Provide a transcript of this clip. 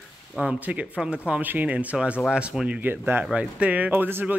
Ticket from the claw machine, and so as the last one, you get that right there. Oh, this is really